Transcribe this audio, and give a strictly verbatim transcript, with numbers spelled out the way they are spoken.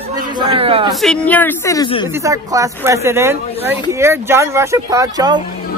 This is our uh, Senior citizen. This is our class president right here, John Russia Pacho.